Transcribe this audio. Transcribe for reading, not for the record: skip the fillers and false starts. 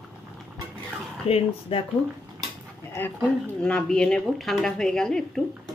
Friends দেখো, এখন নাবিয়ে নেব, ঠান্ডা হয়ে গেলে একটু।